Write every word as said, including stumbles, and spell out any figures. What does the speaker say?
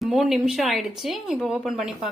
மூணு நிமிஷம் ஆயிடுச்சு. இப்போ ஓப்பன் பண்ணி பார்க்கலாம்.